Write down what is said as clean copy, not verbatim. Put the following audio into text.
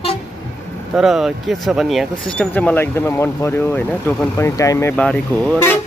तर के छ भने यहाँको सिस्टम चाहिँ मलाई एकदमै मन पर्यो होइन। टोकन पनि टाइममै बाँडेको हो।